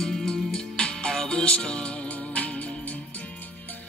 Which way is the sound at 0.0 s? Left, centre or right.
Centre.